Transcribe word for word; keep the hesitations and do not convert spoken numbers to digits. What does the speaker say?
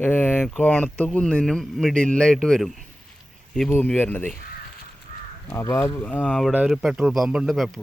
കോണത്ത് കുന്നിനും മിഡിലായിട്ട് വരും ഈ ഭൂമി വരുന്നത്. അപ്പോൾ അവിടെ ഒരു പെട്രോൾ പമ്പുണ്ട്.